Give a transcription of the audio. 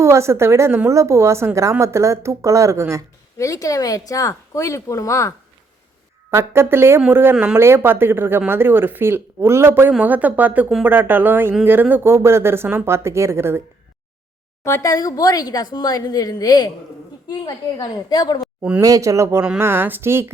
வாசத்தை விட அந்த முல்லைப்பூ வாசம் கிராமத்தில் தூக்கலாக இருக்குங்க. வெள்ளிக்கிழமை ஆயிடுச்சா, கோயிலுக்கு போகணுமா? பக்கத்துலேயே முருகன் நம்மளையே பார்த்துக்கிட்டு இருக்க மாதிரி ஒரு ஃபீல். உள்ளே போய் முகத்தை பார்த்து கும்பிடாட்டாலும் இங்கேருந்து கோபுர தரிசனம் பார்த்துக்கே இருக்கிறது. பத்தாவதுக்கு போர் அடிக்குதா சும்மா இருந்து இருந்து? சிக்கியும் கட்டே இருக்கானுங்க, தேவைப்படும். உண்மையை சொல்ல போனோம்னா ஸ்ரீ.